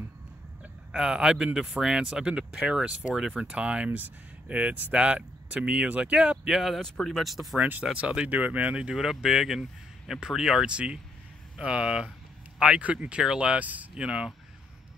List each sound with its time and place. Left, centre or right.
0.9 s speech: centre
6.3 s speech: centre
6.8 s speech: centre
7.5 s speech: right
7.8 s speech: centre
8.3 s speech: right